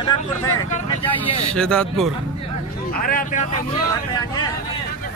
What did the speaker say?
Shahdadpur.